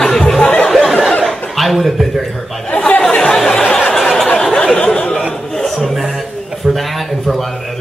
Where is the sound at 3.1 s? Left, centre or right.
Centre.